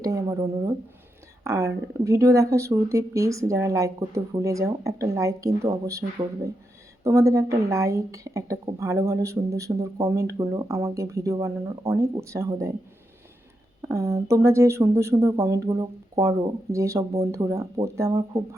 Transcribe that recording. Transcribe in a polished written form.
এটাই আমার অনুরোধ। আর ভিডিও দেখার শুরুতে প্লিজ যারা লাইক করতে ভুলে যাও, একটা লাইক কিন্তু অবশ্যই করবে। তোমাদের একটা লাইক, একটা খুব ভালো ভালো সুন্দর সুন্দর কমেন্টগুলো আমাকে ভিডিও বানানোর অনেক উৎসাহ দেয়। তোমরা যে সুন্দর সুন্দর কমেন্টগুলো করো, যেসব বন্ধুরা, পড়তে আমার খুব।